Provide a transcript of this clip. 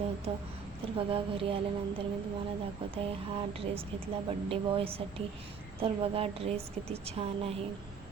होतं. तर बघा, घरी आल्यानंतर मी तुम्हाला दाखवत आहे, हा ड्रेस घेतला बड्डे बॉयसाठी. तर बघा, ड्रेस किती छान आहे.